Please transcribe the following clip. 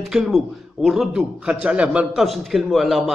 نتكلموا ونردوا، خاطر علاه ما نبقاوش نتكلموا على.